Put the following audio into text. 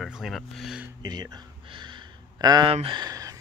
Clean it. Idiot.